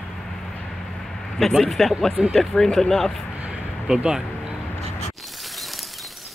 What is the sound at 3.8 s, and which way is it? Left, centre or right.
Speech, centre.